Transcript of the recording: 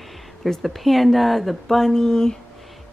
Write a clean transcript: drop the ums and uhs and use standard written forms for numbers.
There's the panda, the bunny.